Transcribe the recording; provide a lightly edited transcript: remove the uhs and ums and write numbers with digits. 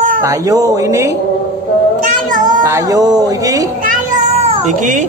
Tayo ini. Tayo. Tayo iki. Tayo. Iki.